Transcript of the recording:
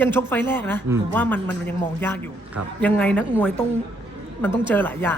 ยังชกไฟต์แรกนะ ผมว่ามันยังมองยากอยู่ ครับ ยังไงนักมวยต้อง มันต้องเจอหลายอย่าง